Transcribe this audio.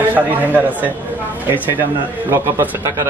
শাড়ির হ্যাঙ্গার আছে, এই সাইডে আপনার লকআপ আছে, টাকা।